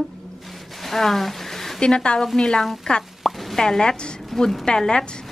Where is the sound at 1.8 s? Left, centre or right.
Left.